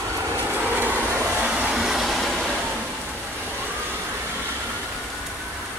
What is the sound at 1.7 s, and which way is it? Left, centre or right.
Train, centre.